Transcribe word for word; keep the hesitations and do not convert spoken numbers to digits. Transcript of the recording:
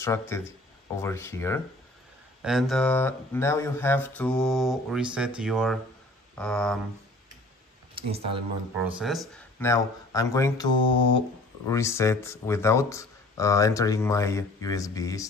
Extracted over here, and uh, now you have to reset your um, installment process. Now I'm going to reset without uh, entering my U S B.